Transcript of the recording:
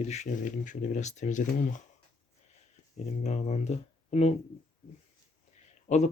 Düşünüyorum. Elimi şöyle biraz temizledim ama elim yağlandı. Bunu alıp.